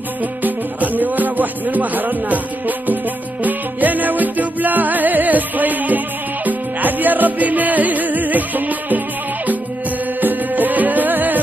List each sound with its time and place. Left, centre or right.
0.4 s music: right
10.2 s music: right